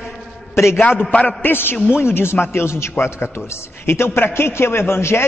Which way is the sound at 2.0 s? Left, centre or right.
Left.